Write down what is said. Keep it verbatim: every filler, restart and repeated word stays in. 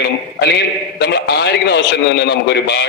അല്ലെങ്കിൽ നമ്മൾ ആയിരിക്കുന്ന അവസ്ഥയിൽ നിന്ന് നമുക്ക് ഒരുപാട്.